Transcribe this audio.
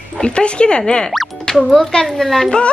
いっぱい好きだよね。ごぼうから並んで。